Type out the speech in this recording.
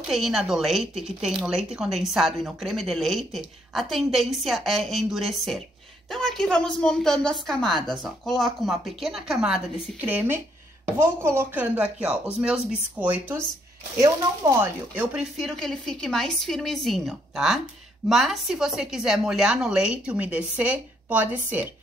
Proteína do leite, que tem no leite condensado e no creme de leite, a tendência é endurecer. Então, aqui vamos montando as camadas, ó. Coloco uma pequena camada desse creme, vou colocando aqui, ó, os meus biscoitos. Eu não molho, eu prefiro que ele fique mais firmezinho, tá? Mas se você quiser molhar no leite, umedecer, pode ser.